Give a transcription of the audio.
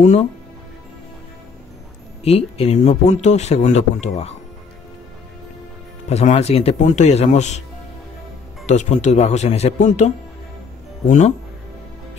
1 y en el mismo punto, segundo punto bajo. Pasamos al siguiente punto y hacemos dos puntos bajos en ese punto, 1.